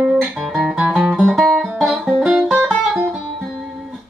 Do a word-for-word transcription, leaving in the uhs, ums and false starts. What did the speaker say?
(no speech)